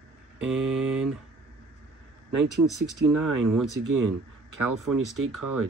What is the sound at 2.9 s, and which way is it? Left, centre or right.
Speech, right.